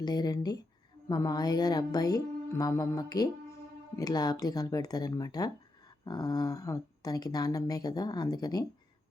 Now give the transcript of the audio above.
లేరండి. మా మావయ్య గారి అబ్బాయి మా అమ్మమ్మకి ఇట్లా ఆప్తికాలు పెడతారనమాట. తనకి నాన్నమ్మే కదా, అందుకని.